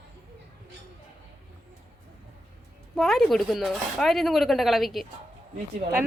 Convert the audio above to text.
വാരി കൊടുക്കുന്നോ? വാരിയൊന്നും കൊടുക്കണ്ട കളവിക്ക്.